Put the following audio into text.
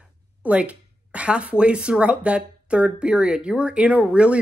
Like, halfway throughout that third period, you were in a really,